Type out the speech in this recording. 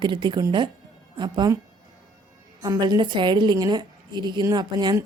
തിരുത്തിക്കുണ്ട്. അപ്പം അമ്പലത്തിന്റെ സൈഡിൽ ഇങ്ങനെ ഇരിക്കുന്നു. അപ്പം ഞാൻ